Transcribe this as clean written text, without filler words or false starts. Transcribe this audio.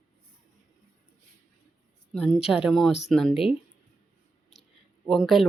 మంచి అరోమా వస్తుందండి. వంకాయలు.